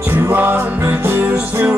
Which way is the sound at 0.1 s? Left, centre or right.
Right.